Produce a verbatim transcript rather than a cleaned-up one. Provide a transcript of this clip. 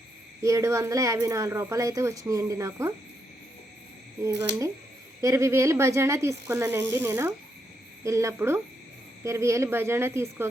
ఏడు వందల యాభై నాలుగు రూపాయలు అయితే వచ్చినాయండి నాకు. ఇదిగోండి, ఇరవై వేలు బజానా తీసుకున్నానండి నేను వెళ్ళినప్పుడు. ఇరవై వేలు బజానా తీసుకో.